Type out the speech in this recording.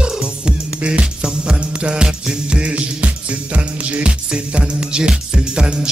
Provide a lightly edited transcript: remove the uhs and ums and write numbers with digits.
Mafumbe, Sampanta, Zintej, Zintanje, Zintanje, Zintanje.